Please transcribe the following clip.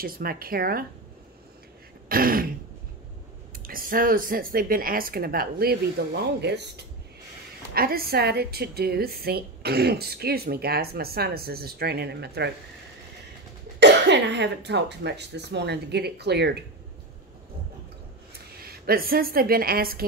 Is my Cara. So since they've been asking about Livy the longest, I decided to do excuse me guys, my sinuses is draining in my throat. And I haven't talked much this morning to get it cleared. But since they've been asking